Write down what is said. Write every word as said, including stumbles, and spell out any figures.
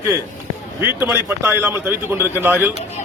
வீட்டுமனை பட்டா இல்லாமல் தவித்துக் கொண்டிருக்கின்றார்கள்.